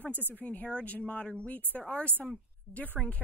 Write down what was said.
Differences between heritage and modern wheats. There are some differing